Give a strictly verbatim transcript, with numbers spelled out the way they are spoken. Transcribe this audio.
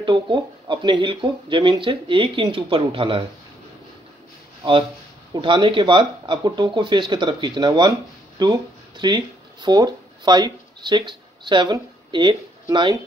To को, अपने heal को ज़मीन से एक इंच ऊपर उठाना है और उठाने के बाद आपको टो को फेस की तरफ खींचना है। One two three four five six seven eight nine.